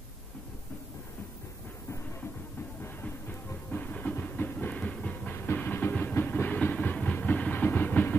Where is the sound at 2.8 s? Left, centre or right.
Left.